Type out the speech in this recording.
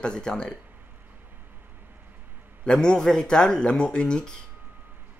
Pas éternel. L'amour véritable, l'amour unique,